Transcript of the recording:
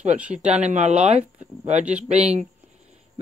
What she's done in my life by just being.